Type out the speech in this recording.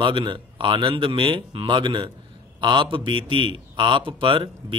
मग्न, आनंद में मग्न। आप बीती, आप पर।